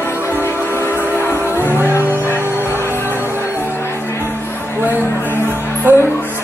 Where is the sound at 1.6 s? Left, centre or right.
Right.